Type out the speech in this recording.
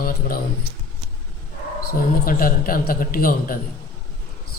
కూడా ఉంది. సో ఎందుకంటారంటే అంత గట్టిగా ఉంటుంది.